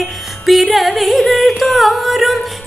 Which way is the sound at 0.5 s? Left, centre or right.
Centre.